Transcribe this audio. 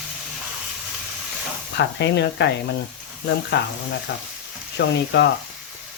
ผัดให้เนื้อไก่มันเริ่มขาวนะครับ ช่วงนี้ก็